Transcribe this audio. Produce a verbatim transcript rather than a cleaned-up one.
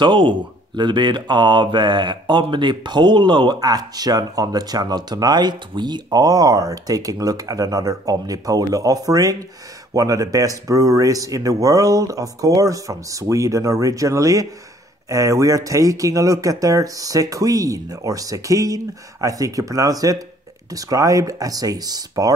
So, a little bit of uh, Omnipollo action on the channel tonight. We are taking a look at another Omnipollo offering. One of the best breweries in the world, of course, from Sweden originally. Uh, we are taking a look at their Sequin, or Sequin, I think you pronounce it, described as a sparkling.